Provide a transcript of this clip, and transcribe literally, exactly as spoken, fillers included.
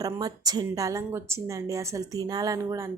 చండాలంగా వచ్చిందండి. అసలు తినాలని కూడా.